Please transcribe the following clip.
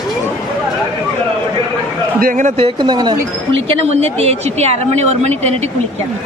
ഇത് എങ്ങനെ തേക്കുന്ന? എങ്ങനെ? കുളിക്കണ മുന്നേ തേച്ചിട്ട് അരമണി ഒരു മണി കഴിഞ്ഞിട്ട് കുളിക്കാം.